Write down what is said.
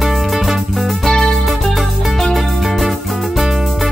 (no speech)